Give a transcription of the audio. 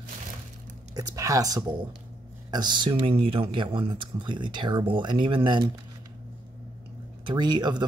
It's passable, assuming you don't get one that's completely terrible. And even then, 3 of the